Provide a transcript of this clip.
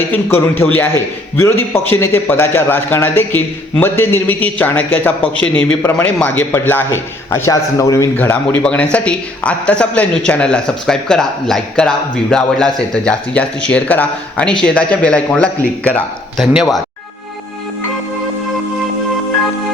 करून ठेवली आहे. विरोधी पक्षनेते पदाच्या राजकारणात देखील मद्य निर्मिती चाणक्याचा पक्ष नेहमीप्रमाणे मागे पडला आहे. अशाच नवनवीन घडामोडी बघण्यासाठी आत्ताच आपल्या न्यूज चॅनलला सबस्क्राईब करा, लाईक करा, व्हिडिओ आवडला असेल तर जास्तीत जास्त शेअर करा आणि शेजारच्या बेल आयकॉनला क्लिक करा. धन्यवाद.